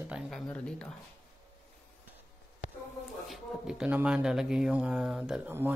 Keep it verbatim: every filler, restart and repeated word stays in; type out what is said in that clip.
Tayong camera dito. At dito naman lalagay yung uh,